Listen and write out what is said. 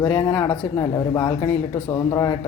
ഇവരെ അങ്ങനെ അടച്ചിടണമല്ല, ഒരു ബാൽക്കണിയിലിട്ട് സ്വതന്ത്രമായിട്ട്.